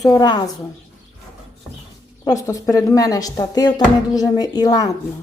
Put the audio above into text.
Все разом. Просто сперед мене штатив, та не дуже ми і ладно.